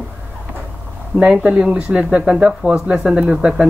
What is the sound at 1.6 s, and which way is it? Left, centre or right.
Speech, centre.